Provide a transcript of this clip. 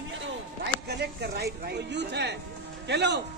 Right connect कर, right right. Youth है, खेलो।